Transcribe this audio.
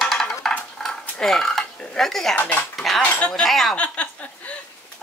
Nè, rớt cái gạo này. Đó, mọi người thấy không?